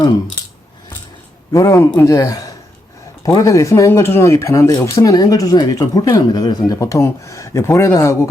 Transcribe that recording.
요런 이제 볼 헤드가 있으면 앵글 조정하기 편한데 없으면 앵글 조정하기 좀 불편합니다. 그래서 이제 보통 볼 헤드하고.